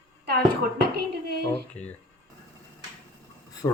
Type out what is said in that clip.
தாளிச்சு கொட்டினா தீண்டுது. Okay. So.